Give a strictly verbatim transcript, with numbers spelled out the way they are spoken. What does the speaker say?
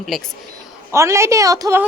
Complex. অনলাইনে অথবা।